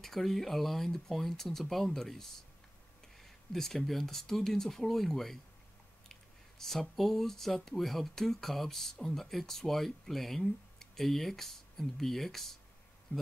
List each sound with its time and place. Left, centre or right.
0.0 s speech: centre
6.6 s speech: centre
13.1 s bee: left